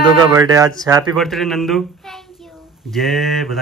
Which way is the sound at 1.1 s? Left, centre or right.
Centre.